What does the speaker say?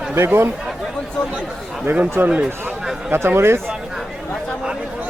বেগুন? বেগুন 40। কাঁচামরিচ?